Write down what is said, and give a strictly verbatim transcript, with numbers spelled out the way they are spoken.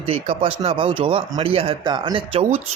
કપાસના ભાવ જોવા મળ્યા હતા અને ચૌદસો.